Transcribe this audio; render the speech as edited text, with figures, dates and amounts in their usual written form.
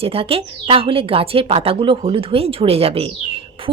থাকে তাহলে গাছের পাতাগুলো হলুদ হয়ে ঝরে যাবে।